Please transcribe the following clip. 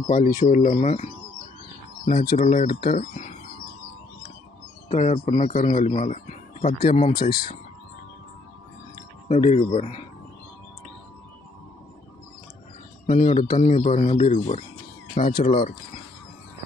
பாலிஷோ இல்லாமல் நேச்சுரலாக எடுத்த தயார் பண்ண கருங்காலி மாலை 10 mm சைஸ். எப்படி இருக்குது பாருங்கள். மணியோட தன்மையை பாருங்கள், எப்படி இருக்குது பாருங்கள். நேச்சுரலாக இருக்குது.